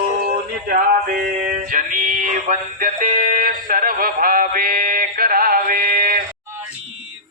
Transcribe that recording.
द्यावे. जनी वंद्यते सर्व भावे करावे. आणि.